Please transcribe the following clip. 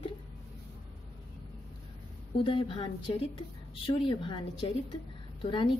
उदयभान चरित, सूर्यभान चरित। तो रानी